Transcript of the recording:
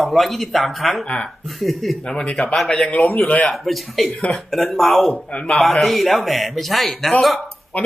223 ครั้ง แล้วบางทีกลับบ้านไปยังล้มอยู่เลยอ่ะ ไม่ใช่อันนั้นเมา อันนั้นเมา ปาร์ตี้แล้วแหมไม่ใช่นะก็ วัน